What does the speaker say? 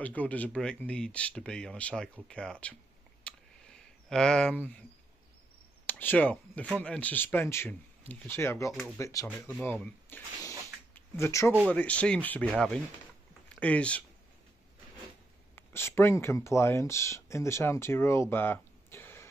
As good as a brake needs to be on a Cyclekart. So the front end suspension, you can see I've got little bits on it at the moment. The trouble that it seems to be having is spring compliance in this anti-roll bar.